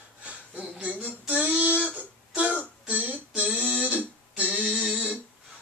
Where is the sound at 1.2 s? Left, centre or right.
Right.